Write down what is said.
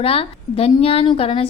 కూడా ధన్యానుకరణ.